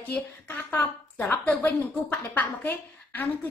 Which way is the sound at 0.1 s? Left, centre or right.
Left.